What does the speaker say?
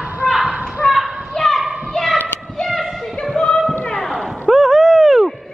Trot, trot, yes, yes, yes, she can walk now. Woohoo!